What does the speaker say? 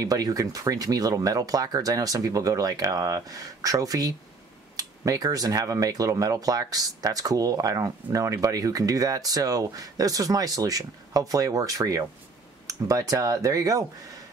Anybody who can print me little metal placards. I know some people go to like trophy makers and have them make little metal plaques. That's cool. I don't know anybody who can do that, so this was my solution. Hopefully it works for you. But there you go.